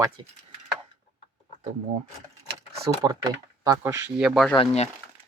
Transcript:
Тому супорти також є бажання.